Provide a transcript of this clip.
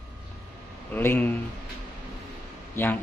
Link yang